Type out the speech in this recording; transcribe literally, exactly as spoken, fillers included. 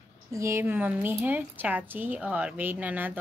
ये मम्मी है, चाची और मेरी ननद।